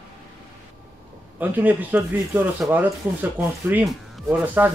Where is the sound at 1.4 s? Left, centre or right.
Centre.